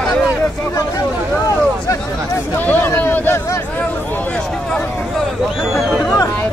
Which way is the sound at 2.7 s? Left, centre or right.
Left.